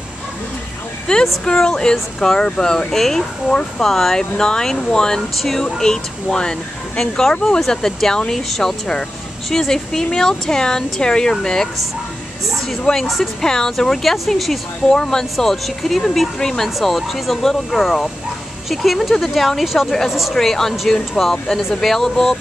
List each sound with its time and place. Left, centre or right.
1.1 s speech: centre
2.9 s speech: centre
5.8 s speech: centre
13.0 s speech: centre
13.4 s speech: centre
14.9 s speech: centre
15.3 s speech: centre
20.3 s speech: centre